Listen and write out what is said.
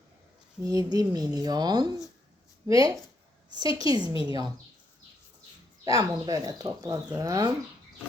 7 milyon ve 8 milyon. Ben bunu böyle topladım.